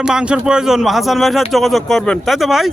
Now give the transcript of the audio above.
মাংসের প্রয়োজন হাসান ভাইয়ের সাথে যোগাযোগ করবেন, তাই তো ভাই?